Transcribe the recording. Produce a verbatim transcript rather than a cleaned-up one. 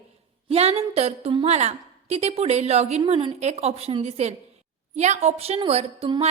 यानंतर तुम्हाला तिथे पुढे लॉग इन म्हणून एक ऑप्शन दिसेल. या ऑप्शनवर तुम्हाला.